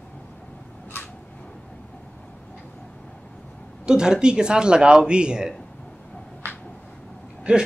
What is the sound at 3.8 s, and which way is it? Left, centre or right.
Speech, centre.